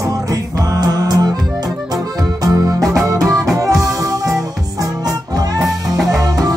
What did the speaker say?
Rifar. Los números andan fuertes.